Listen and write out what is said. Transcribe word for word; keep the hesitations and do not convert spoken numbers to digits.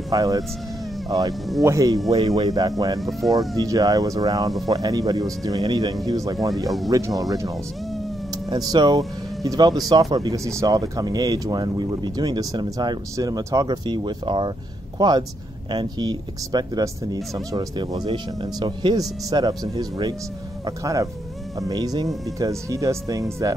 Pilots, uh, like way, way, way back when, before D J I was around, before anybody was doing anything. He was like one of the original originals. And so he developed the software because he saw the coming age when we would be doing this cinematog- cinematography with our quads, and he expected us to need some sort of stabilization. And so his setups and his rigs are kind of amazing because he does things that